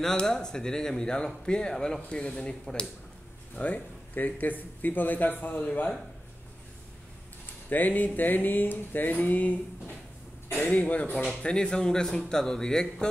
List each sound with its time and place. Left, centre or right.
0.0 s speech: centre; by 5.6 s left
7.7 s a sound: left
10.5 s a man's voice: left
11.4 s speech: centre